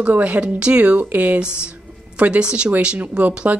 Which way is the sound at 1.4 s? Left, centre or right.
Right.